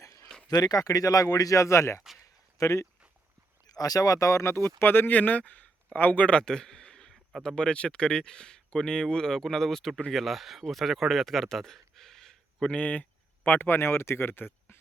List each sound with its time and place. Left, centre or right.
0.0 s a sound: left
0.5 s speech: left
3.7 s speech: left
6.4 s a sound: centre
7.4 s speech: centre
12.7 s speech: left